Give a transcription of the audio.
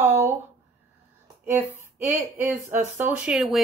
If it is associated with